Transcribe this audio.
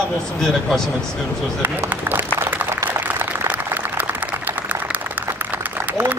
Olsun diyerek başlamak istiyorum sözlerime.